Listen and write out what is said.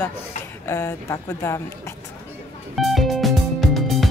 Tako da, eto.